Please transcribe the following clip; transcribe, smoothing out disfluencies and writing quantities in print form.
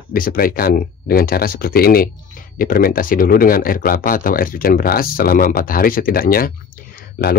Dispraykan dengan cara seperti ini. Difermentasi dulu dengan air kelapa atau air cucian beras selama 4 hari setidaknya. Lalu